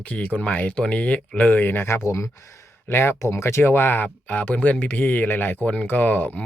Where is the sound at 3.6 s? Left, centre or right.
Left.